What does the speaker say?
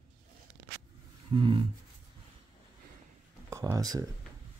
Closet.